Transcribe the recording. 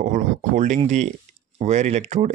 Holding the wear electrode